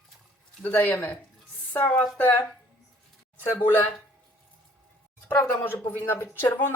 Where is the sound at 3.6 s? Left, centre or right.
Left.